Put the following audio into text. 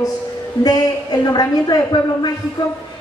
Del nombramiento de Pueblo Mágico.